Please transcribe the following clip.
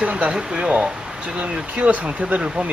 다 했고요. 지금 이 기어 상태들을 보면.